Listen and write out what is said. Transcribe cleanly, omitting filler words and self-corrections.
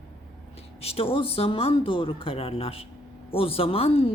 İşte o zaman doğru kararlar. O zaman.